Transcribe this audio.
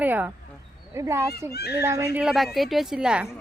അറിയോ, ഈ പ്ലാസ്റ്റിക് ഇടാൻ വേണ്ടിയുള്ള ബക്കറ്റ് വെച്ചില്ല.